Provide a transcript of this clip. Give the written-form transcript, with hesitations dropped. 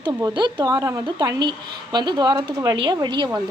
போது துவாரம் வந்து தண்ணி வந்து துவாரத்துக்கு வழியாக வெளியே வந்துடும்.